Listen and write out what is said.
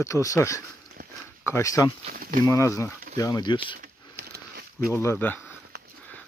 Evet dostlar, Kaş'tan Limanağzı'na devam ediyoruz. Bu yollarda.